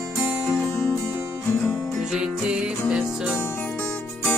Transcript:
Que j'étais personne.